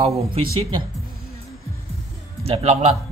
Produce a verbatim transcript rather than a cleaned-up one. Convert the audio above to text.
Bao gồm phí ship nha. Đẹp long lanh.